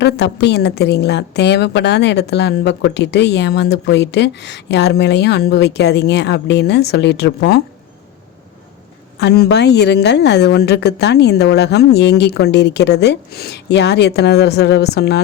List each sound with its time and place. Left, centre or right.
0.0 s a woman's voice: left
9.1 s speech: left